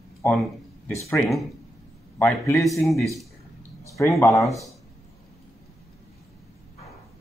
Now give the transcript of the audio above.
On the spring by placing this spring balance.